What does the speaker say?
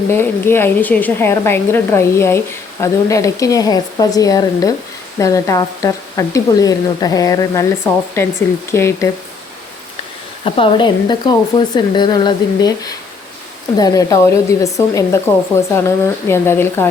എനിക്ക് അതിന് ശേഷം ഹെയർ ഭയങ്കര ഡ്രൈ ആയി. അതുകൊണ്ട് ഇടയ്ക്ക് ഞാൻ ഹെയർ സ്പാ ചെയ്യാറുണ്ട്. ഇതാണ് കേട്ടോ ആഫ്റ്റർ. അടിപൊളിയായിരുന്നു കേട്ടോ ഹെയർ, നല്ല soft and silky ആയിട്ട്. അപ്പോൾ അവിടെ എന്തൊക്കെ ഓഫേഴ്സ് ഉണ്ട് എന്നുള്ളതിന്റെ ഇതാണ് കേട്ടോ. ഓരോ ദിവസവും എന്തൊക്കെ ഓഫേഴ്സാണെന്ന് ഞാൻ അതിൽ.